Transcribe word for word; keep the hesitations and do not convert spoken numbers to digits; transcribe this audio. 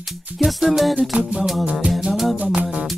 Yes, the man who took my wallet and all of my money.